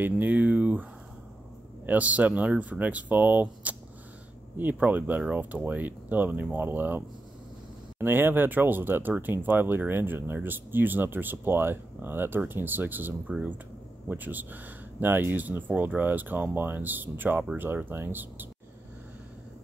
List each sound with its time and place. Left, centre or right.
0.0 s speech: right
1.9 s speech: centre